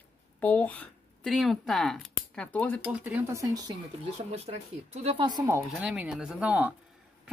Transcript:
por 30. 14 por 30 centímetros. Deixa eu mostrar aqui. Tudo eu faço molde, né, meninas? Então, ó,